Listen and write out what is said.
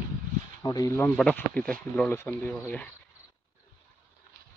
ನೋಡಿ, ಇಲ್ಲೊಂದು butter fruit ಇದೆ ಇದ್ರೊಳಗೆ ಸಂಧಿ ಒಳಗೆ.